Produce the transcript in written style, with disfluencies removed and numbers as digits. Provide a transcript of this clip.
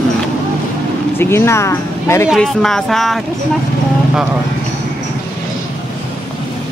Sige na. Merry Christmas, ha? Christmas po. Oo.